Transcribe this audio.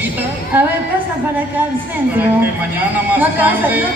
A ver, pasa para acá al centro. Para que mañana más tarde.